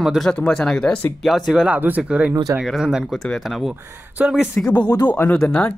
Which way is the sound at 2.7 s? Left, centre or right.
Centre.